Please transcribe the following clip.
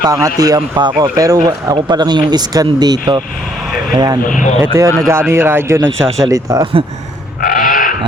Pangatian pa ako. Pero ako pa lang yung scan dito. Ayan. Ito yun, nag-ano yung radyo, nagsasalita.